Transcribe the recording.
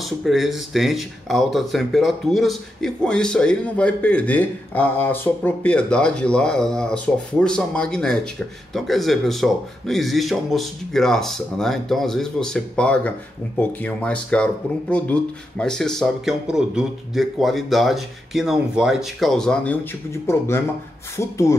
Super resistente a altas temperaturas e com isso aí ele não vai perder a sua propriedade lá, a sua força magnética. Então quer dizer, pessoal, não existe almoço de graça, né? Então às vezes você paga um pouquinho mais caro por um produto, mas você sabe que é um produto de qualidade que não vai te causar nenhum tipo de problema futuro.